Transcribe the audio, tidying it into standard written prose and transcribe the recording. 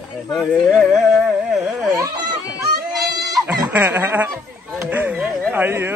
అయ్యో.